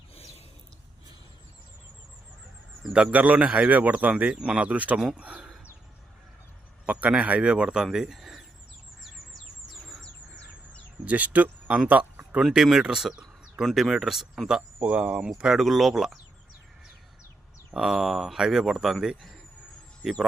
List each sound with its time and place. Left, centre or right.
2.9 s speech: centre
4.9 s speech: centre
6.8 s speech: centre
7.9 s a sound: centre
9.3 s bird: centre
11.0 s speech: right
11.9 s a sound: right
12.4 s speech: centre
14.8 s speech: centre
15.4 s speech: centre
17.7 s speech: centre